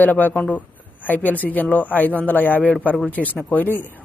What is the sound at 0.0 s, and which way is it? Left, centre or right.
Speech, left.